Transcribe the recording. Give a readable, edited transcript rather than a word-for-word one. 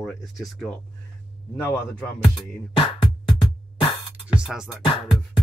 It's just got no other drum machine just has that kind of.